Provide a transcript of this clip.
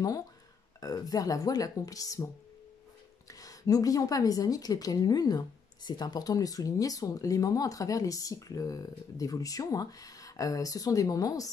Vers la voie de l'accomplissement. N'oublions pas, mes amis, que les pleines lunes, c'est important de le souligner, sont les moments à travers les cycles d'évolution. Hein. Ce sont des moments